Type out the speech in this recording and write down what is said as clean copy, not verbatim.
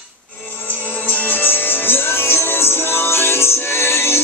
Nothing's gonna change.